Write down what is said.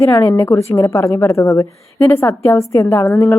എന്തിനാണ് എന്നെക്കുറിച്ച് ഇങ്ങനെ പറഞ്ഞു പരത്തുന്നത്? ഇതിന്റെ സത്യാവസ്ഥ എന്താണെന്ന് നിങ്ങൾ